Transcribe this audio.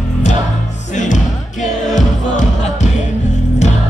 Será que eu vou bater?